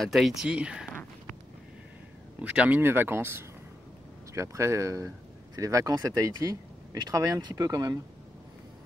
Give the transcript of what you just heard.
À Tahiti, où je termine mes vacances. Parce qu'après, c'est les vacances à Tahiti, mais je travaille un petit peu quand même.